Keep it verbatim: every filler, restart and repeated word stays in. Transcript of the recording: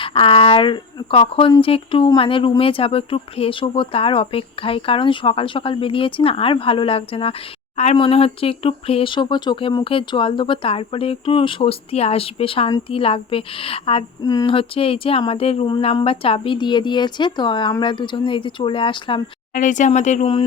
আর কখন যে একটু মানে রুমে যাব, একটু ফ্রেশ হবো তার অপেক্ষায়, কারণ সকাল সকাল বেরিয়েছি না, আর ভালো লাগছে না। আর মনে হচ্ছে একটু ফ্রেশ হবো, চোখে মুখে জল দেবো, তারপরে একটু স্বস্তি আসবে, শান্তি লাগবে। আর হচ্ছে এই যে আমাদের রুম নাম্বার চাবি দিয়ে দিয়েছে, তো আমরা দুজনে এই যে চলে আসলাম। আর এই যে আমাদের রুম।